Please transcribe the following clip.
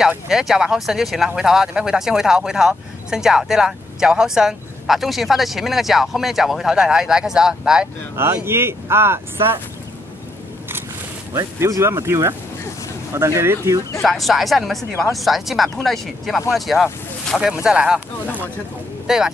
脚，哎，脚往后伸就行了，回头啊，准备回头，先回头，回头，伸脚。对了，脚往后伸，把重心放在前面那个脚，后面的脚往回头再来，来开始啊，来。好，一、二、三。喂，丢住啊，咪跳呀！我等佢哋跳。甩甩一下你们身体，往后甩，肩膀碰在一起，肩膀碰在一起啊。OK，我们再来啊。那往前走。对，往。